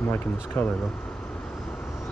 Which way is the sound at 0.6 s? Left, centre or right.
Left.